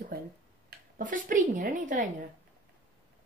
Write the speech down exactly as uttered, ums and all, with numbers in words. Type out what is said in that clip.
Själv. Varför springer den inte längre?